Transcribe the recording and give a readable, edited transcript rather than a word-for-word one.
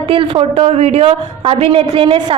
Photo video अभिनेत्रीने.